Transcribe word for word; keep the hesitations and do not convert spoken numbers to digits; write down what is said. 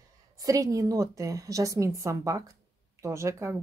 Средние ноты жасмин самбак, тоже как